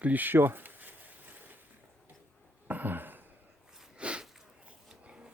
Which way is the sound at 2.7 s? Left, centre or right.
Right.